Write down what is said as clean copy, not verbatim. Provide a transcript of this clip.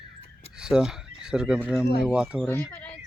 असं निसर्गरम्य वातावरण.